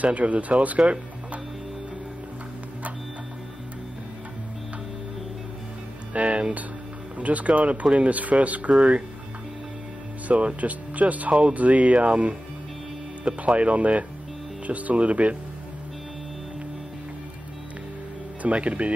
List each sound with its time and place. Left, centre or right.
0.0 s speech: right
6.1 s speech: right
10.2 s speech: right
13.4 s speech: right
18.4 s speech: right